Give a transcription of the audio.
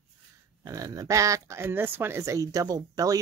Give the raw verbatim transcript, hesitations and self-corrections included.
And then the back. And this one is a double belly.